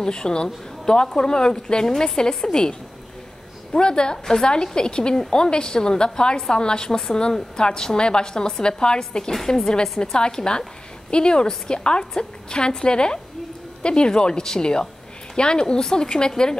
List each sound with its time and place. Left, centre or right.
0.0 s speech: left
3.7 s speech: left